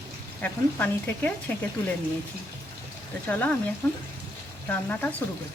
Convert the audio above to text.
এখন পানি থেকে ছেঁকে তুলে নিয়েছি। তো চলো আমি এখন রান্নাটা শুরু করি।